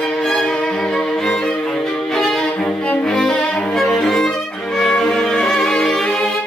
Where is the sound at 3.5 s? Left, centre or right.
Left.